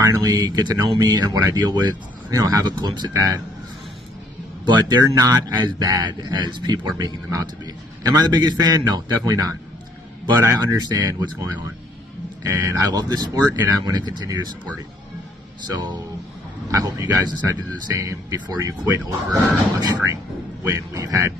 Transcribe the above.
Finally get to know me and what I deal with, have a glimpse at that. But they're not as bad as people are making them out to be. Am I the biggest fan? No, definitely not. But I understand what's going on. And I love this sport, and I'm going to continue to support it. So I hope you guys decide to do the same before you quit over a string when we've had